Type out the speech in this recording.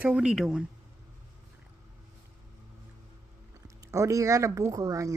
So what are you doing? Oh, you got a booger on your